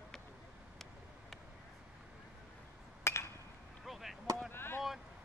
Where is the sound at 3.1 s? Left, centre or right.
Left.